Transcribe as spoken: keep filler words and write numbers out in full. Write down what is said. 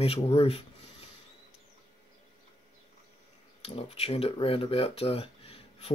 Metal roof. And I've tuned it round about uh,